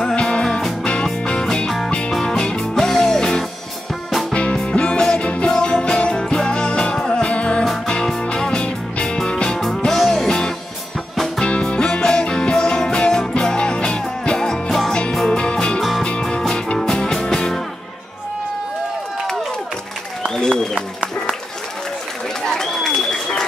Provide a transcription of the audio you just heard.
Hey, you make a poor man cry. Hey, you make a poor man cry, cry, cry, oh. Valeu, valeu.